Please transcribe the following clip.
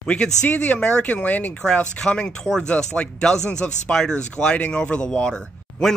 We could see the American landing crafts coming towards us like dozens of spiders gliding over the water. When